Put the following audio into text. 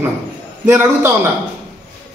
నేను అడుగుతా ఉన్నా.